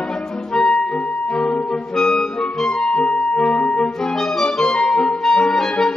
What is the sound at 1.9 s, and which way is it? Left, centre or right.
Music, centre.